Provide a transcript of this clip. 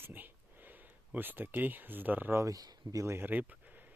Ось такий здоровий білий гриб.